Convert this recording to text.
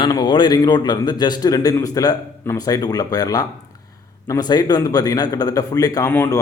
நம்ம ஓலை ரிங் ரோட்டில் இருந்து ஜஸ்ட் 2 நிமிஷத்தில் நம்ம சைட்டுக்குள்ளே போயிடலாம். நம்ம சைட்டு வந்து பார்த்திங்கன்னா கிட்டத்தட்ட ஃபுல்லி காம்பவுண்ட்.